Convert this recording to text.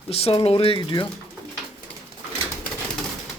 Israrla oraya gidiyor.